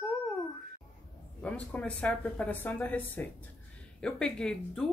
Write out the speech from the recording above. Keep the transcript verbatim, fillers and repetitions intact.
Uh! Vamos começar a preparação da receita. Eu peguei duas